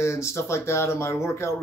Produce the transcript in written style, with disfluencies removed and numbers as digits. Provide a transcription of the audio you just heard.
and stuff like that in my workout.